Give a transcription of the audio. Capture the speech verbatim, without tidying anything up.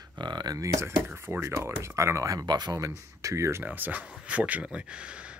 Uh, and these, I think, are forty dollars. I don't know. I haven't bought foam in two years now, so fortunately.